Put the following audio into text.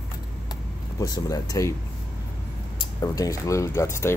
Put some of that tape. Everything's glued. Got the stabilizer.